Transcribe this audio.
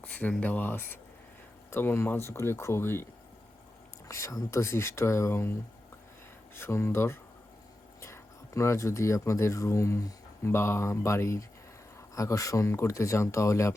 Oxygen দেওয়া আছে। তো আমার মাছগুলি খুবই শান্তশিষ্ট এবং সুন্দর। আপনারা যদি আপনাদের রুম বা বাড়ির আকর্ষণ করতে চান তাহলে।